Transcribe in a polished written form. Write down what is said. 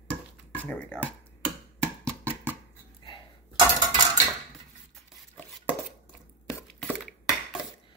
Here we go.